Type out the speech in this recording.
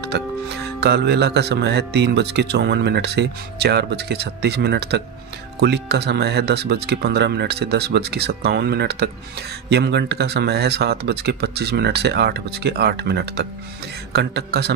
तक। कालवेला का समय है 3:54 से 4:36 तक। कुलिक का समय है 10:15 से 10:57 तक। यमगंट का समय है 7:25 से 8:08 तक। कंटक का समय।